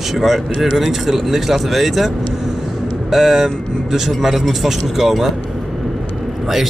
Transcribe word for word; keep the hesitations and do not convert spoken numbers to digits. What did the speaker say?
Maar ze hebben nog niks, niks laten weten. Um, dus dat, maar dat moet vast goed komen. Maar eerst.